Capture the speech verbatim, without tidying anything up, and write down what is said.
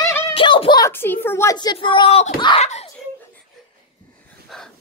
Kill Bloxy for once and for all. Ah!